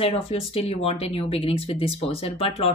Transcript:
Side of you, still you want a new beginnings with this person, but